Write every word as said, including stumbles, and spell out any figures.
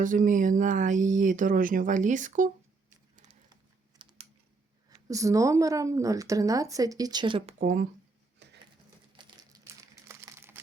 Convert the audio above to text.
Розумію, на її дорожню валізку з номером нуль тринадцять і черепком.